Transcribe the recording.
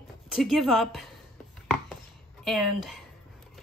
To give up and